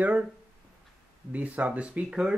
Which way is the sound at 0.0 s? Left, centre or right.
Centre.